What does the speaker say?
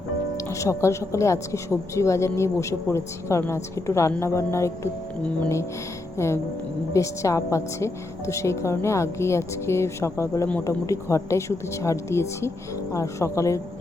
সকাল সকালে আজকে সবজি বাজার নিয়ে বসে পড়েছি, কারণ আজকে একটু রান্না বান্নার একটু মানে বেশ চাপ আছে। তো সেই কারণে আগেই আজকে সকালবেলা মোটামুটি ঘরটাই শুধু ঝাড় দিয়েছি, আর সকালের।